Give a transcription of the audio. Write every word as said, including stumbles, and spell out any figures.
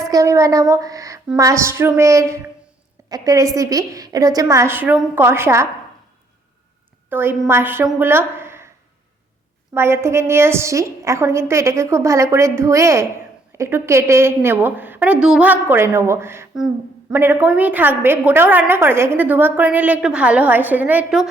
আজকে আমি বানাবো মাশরুমের একটা রেসিপি। এটা হচ্ছে মাশরুম কষা। তো এই মাশরুমগুলো বাজার থেকে নিয়ে এসেছি। এখন কিন্তু এটাকে খুব ভালো করে ধুয়ে একটু কেটে নেব, মানে দুভাগ করে নেব। মানে এরকমই থাকবে, গোটাও রান্না করা যায়, কিন্তু দুভাগ করে নিলে একটু ভালো হয়, সেজন্য একটু।